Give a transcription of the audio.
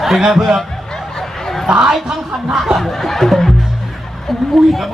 เป็นไงเพื่อน ตายทั้งคณะ อุ้ย